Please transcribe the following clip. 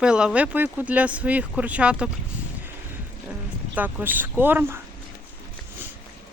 Купила випойку для своїх курчаток, також корм.